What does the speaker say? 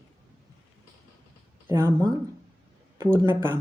Rama Purnakama.